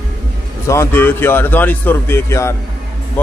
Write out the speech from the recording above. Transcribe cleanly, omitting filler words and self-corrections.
रज़ान देख यार, रज़ान इस तरफ देख यार।